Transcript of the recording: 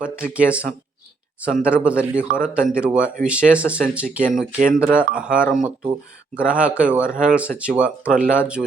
ಪತ್ರಿಕೆಯ ಸಂದರ್ಭದಲ್ಲಿ ಹೊರ ತಂದಿರುವ ವಿಶೇಷ ಸಂಚಿಕೆಯನ್ನು ಕೇಂದ್ರ ಆಹಾರ ಮತ್ತು ಗ್ರಾಹಕ ವ್ಯವಹಾರಗಳ ಸಚಿವ ಪ್ರಹ್ಲಾದ್ ಜೋಶಿ.